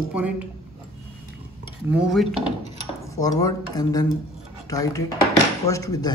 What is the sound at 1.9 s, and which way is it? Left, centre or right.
Speech, centre.